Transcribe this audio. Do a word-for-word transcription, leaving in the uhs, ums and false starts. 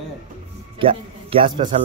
क्या क्या स्पेशल?